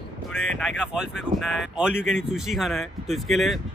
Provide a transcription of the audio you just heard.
थोड़े Niagara false में घूमना है, all you can eat sushi खाना है। तो इसके लिए।